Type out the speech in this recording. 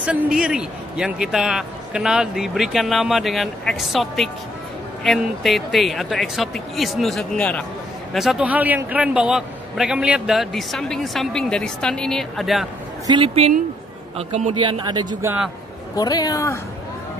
Sendiri yang kita kenal diberikan nama dengan Exotic NTT atau Exotic East Nusa Tenggara. Nah, satu hal yang keren bahwa mereka melihat di samping-samping dari stand ini ada Filipina, kemudian ada juga Korea.